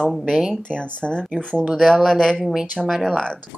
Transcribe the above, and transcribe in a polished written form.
Bem intensa, né? E o fundo dela é levemente amarelado.